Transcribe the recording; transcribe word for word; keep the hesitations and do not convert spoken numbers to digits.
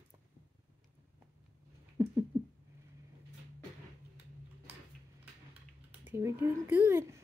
They were doing good.